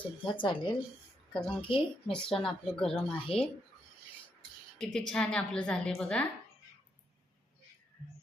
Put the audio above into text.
सुद्धा चालेल, कारण की मिश्रण आपलं गरम आहे. किती छान आपलं झाले बघा.